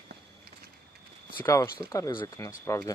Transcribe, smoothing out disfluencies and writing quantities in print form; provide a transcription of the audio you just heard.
Цікава штука ризики насправді.